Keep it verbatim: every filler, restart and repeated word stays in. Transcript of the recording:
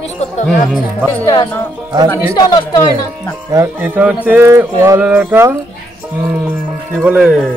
আর জিনিসটাও নষ্ট হয় না। আর এটা হচ্ছে ওয়ালের একটা কি বলে।